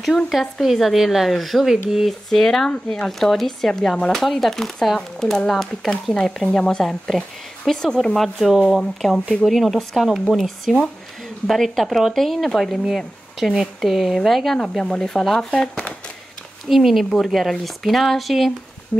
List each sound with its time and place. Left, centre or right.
0.0 s speech: centre
6.5 s speech: centre
13.7 s speech: centre
16.6 s speech: centre